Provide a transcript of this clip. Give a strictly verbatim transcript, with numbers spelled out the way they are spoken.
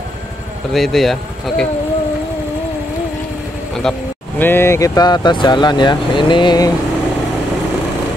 Seperti itu ya. Oke. Mantap. Ini kita tes jalan ya. Ini.